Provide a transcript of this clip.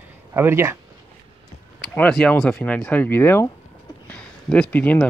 A ver ya. Ahora sí vamos a finalizar el video. Despidiendo a